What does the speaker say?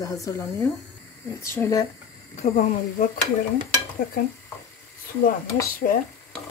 Hazırlanıyor. Evet, şöyle kabağıma bir bakıyorum. Bakın sulanmış ve